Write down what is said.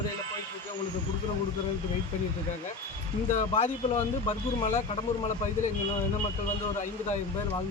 போயிட்டுருக்கு, உங்களுக்கு கொடுக்குறோன்ட்டு வெயிட் பண்ணிட்டு இருக்காங்க. இந்த பாதிப்பில் வந்து பர்கூர் மலை, கடம்பூர் மலை பகுதியில் எங்கள் இன மக்கள் வந்து ஒரு 50,000 பேர் வாழ்ந்து.